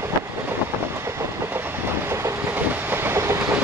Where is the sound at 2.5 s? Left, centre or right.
Right.